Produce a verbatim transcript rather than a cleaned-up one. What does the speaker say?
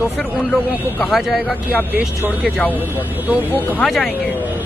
तो फिर उन लोगों को कहा जाएगा कि आप देश छोड़ के जाओ, तो वो कहाँ जाएंगे?